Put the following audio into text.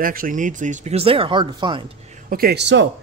Actually needs these because they are hard to find. Okay, so